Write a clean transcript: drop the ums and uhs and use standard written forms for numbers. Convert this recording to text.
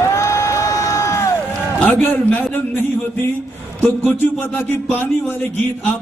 अगर मैडम नहीं होती तो कचू पता के पानी वाले गीत आप।